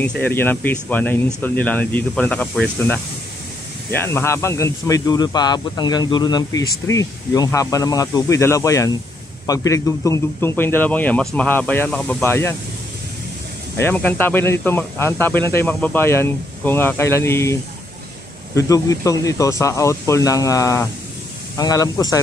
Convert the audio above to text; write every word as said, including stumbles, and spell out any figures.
Sa area ng phase one na in-install nila na dito pala nakapwesto na. Yan, mahaba hanggang sa may dulo, paabot hanggang dulo ng phase three. Yung haba ng mga tubo, dalawa yan. Pag pinagdugtong-dugtong pa yung dalawang yan, mas mahaba yan mga kababayan. Ayan, magkantabay lang dito, antabay lang tayo mga kababayan kung uh, kailan i dudugtong dito sa outfall ng uh, ang alam ko sa